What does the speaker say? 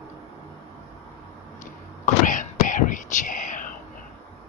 Cranberry jam.